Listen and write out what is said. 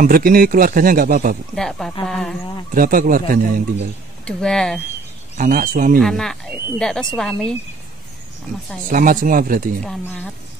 Ambruk ini keluarganya nggak apa-apa, Bu? Enggak apa-apa. Berapa keluarganya yang tinggal? Dua. Anak suami? Anak, enggak tahu suami sama saya. Selamat semua berarti ya? Selamat.